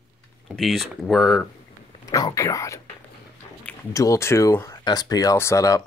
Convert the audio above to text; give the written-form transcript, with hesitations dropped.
These were, oh god, dual 2 SPL setup.